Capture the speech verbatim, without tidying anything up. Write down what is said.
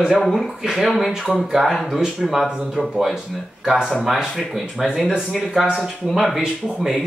É o único que realmente come carne dos primatas antropóides, né? Caça mais frequente, mas ainda assim ele caça tipo uma vez por mês.